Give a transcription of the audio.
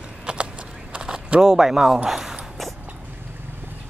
Rô 7 màu.